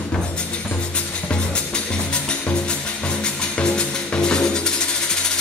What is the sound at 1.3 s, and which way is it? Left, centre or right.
Music, centre.